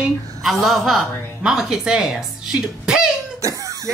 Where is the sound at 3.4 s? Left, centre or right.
Right.